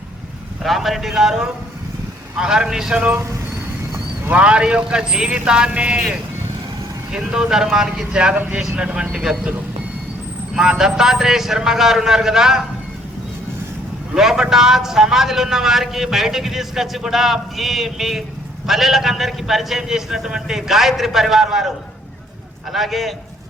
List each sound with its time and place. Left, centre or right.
0.6 s a man's voice: centre
4.3 s a man's voice: right
7.1 s a man's voice: centre
9.1 s speech: centre
10.5 s speech: centre
14.1 s a man's voice: centre
22.7 s a man's voice: centre